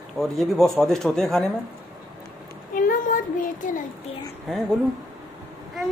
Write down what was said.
और ये भी बहुत स्वादिष्ट होते हैं खाने में। इनमें बहुत अच्छे लगती है। हैं बोलूँ?